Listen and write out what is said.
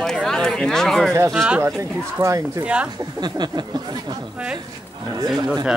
And Angel's happy too. I think he's crying too. Yeah. Right? Yeah, Angel's happy.